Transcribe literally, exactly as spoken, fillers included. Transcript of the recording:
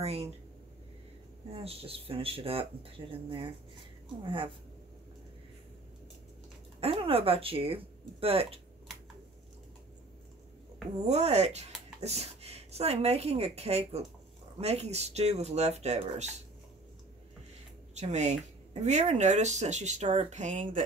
Green. Let's just finish it up and put it in there. I'm gonna have, I don't know about you, but what, it's, it's like making a cake with, making stew with leftovers to me. Have you ever noticed since you started painting that